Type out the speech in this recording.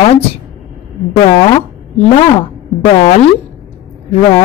ড ল ডল, র।